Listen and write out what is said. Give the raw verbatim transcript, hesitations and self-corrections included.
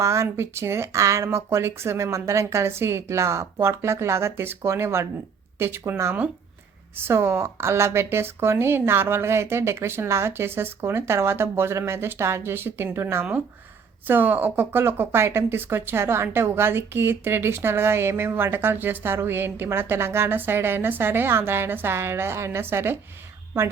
బాగా అనిపించింది. అండ్ మా కొలీగ్స్ మేమందరం కలిసి ఇట్లా పాట్లక్ లాగా తీసుకొని తెచ్చుకున్నాము. సో అలా పెట్టేసుకొని నార్మల్గా అయితే డెకరేషన్ లాగా చేసేసుకొని తర్వాత భోజనం అయితే స్టార్ట్ చేసి తింటున్నాము. సో ఒక్కొక్కరు ఒక్కొక్క ఐటెం తీసుకొచ్చారు. అంటే ఉగాదికి ట్రెడిషనల్గా ఏమేమి వంటకాలు చేస్తారు ఏంటి, మన తెలంగాణ సైడ్ అయినా సరే, ఆంధ్ర అయినా సైడ్ అయినా సరే. వంట.